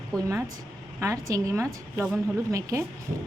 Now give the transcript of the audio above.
কই মাছ আর চিংড়ি মাছ লবণ হলুদ মেখে।